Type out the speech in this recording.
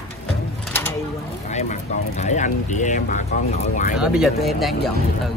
Thay mặt toàn thể anh chị em bà con nội ngoại. Đó, bây giờ tụi em đang dọn từ từ.